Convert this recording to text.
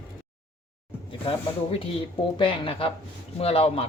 นี่ครับมาดูวิธีปูแป้งนะครับ เมื่อเราหมัก